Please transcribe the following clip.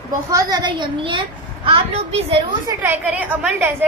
बहुत ज़्यादा यम्मी है। आप लोग भी ज़रूर से ट्राई करें अमल डेजर्ट।